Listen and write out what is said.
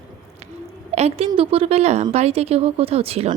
একদিন দুপুরবেলা বাড়িতে কেহ কোথাও ছিল।